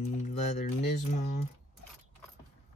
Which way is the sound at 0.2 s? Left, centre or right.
Centre.